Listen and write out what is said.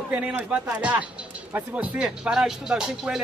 Que nem nós batalhar. Mas se você parar de estudar os 5 elementos.